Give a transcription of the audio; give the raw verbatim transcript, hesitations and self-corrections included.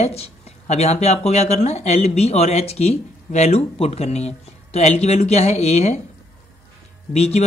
H। अब यहाँ पे आपको क्या करना है, एल बी और एच की वैल्यू पुट करनी है। तो एल की वैल्यू क्या है, ए है, बी की।